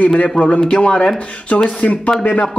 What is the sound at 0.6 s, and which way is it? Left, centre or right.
Speech, left.